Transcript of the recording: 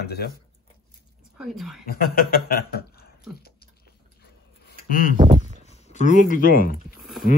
안 드세요? 스파게티 맛. 불고기도.